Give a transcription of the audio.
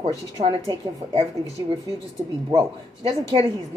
She's trying to take him for everything because she refuses to be broke. She doesn't care that he's